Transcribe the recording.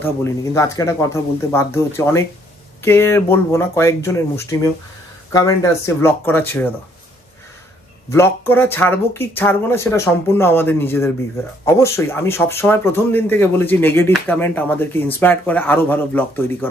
বলিনি, কিন্তু আজকে একটা কথা বলতে বাধ্য হচ্ছে। অনেককে বলবো না, কয়েকজনের মুষ্টিমেয় কমেন্ট আসছে ব্লগ করা ছেড়ে দাও। ব্লগ করা ছাড়বো কি ছাড়বো না সেটা সম্পূর্ণ আমাদের নিজেদের বিষয়। অবশ্যই আমি সবসময় প্রথম দিন থেকে বলেছি নেগেটিভ কমেন্ট আমাদেরকে ইন্সপায়ার করে আরো ভালো ব্লগ তৈরি করা।